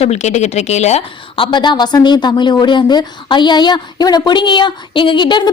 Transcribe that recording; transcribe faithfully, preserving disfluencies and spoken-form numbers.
கேட்டுக்கிட்டு இருக்கையில அப்பதான் வசந்தியும் தமிழும் ஓடியாந்து, ஐயா ஐயா இவனை பிடிங்கய்யா, எங்க கிட்ட இருந்து.